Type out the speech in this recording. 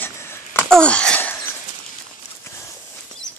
Ugh.